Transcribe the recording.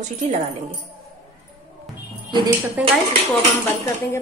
सीटी लगा लेंगे। ये देख सकते हैं गाइस, इसको अब हम बंद कर देंगे।